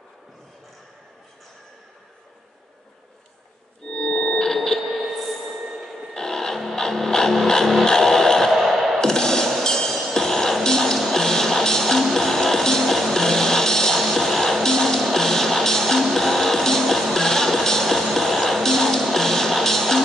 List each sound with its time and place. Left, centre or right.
3.8 s organ: centre
4.8 s a sound: centre
6.1 s music: centre
8.5 s music: centre
9.0 s music: centre